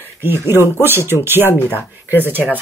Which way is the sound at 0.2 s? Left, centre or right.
Right.